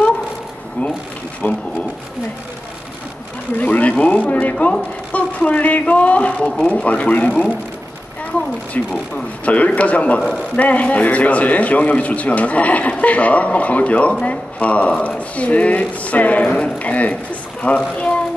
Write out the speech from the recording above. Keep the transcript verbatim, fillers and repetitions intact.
그리고 이렇게 두 번 퍼고 네. 돌리고 돌리고 또 돌리고 퍼고 아 돌리고 콩. 뛰고. 자, 여기까지 한번. 네. 네, 제가 여기까지. 기억력이 좋지가 않아서 자, 한번 가볼게요. 네. 오, 육, 칠, 팔, 하.